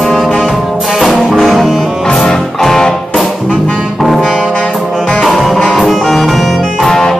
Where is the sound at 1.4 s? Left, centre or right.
Centre.